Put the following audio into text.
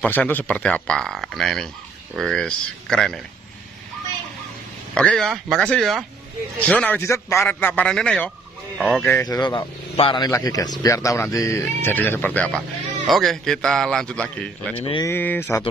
Persen itu seperti apa. Nah ini, wis keren ini. Oke ya, makasih ya. Sesuk nek dicat tak parani ya. Oke, sesuk tak parani lagi guys, biar tahu nanti jadinya seperti apa. Oke, kita lanjut lagi. Ini satu.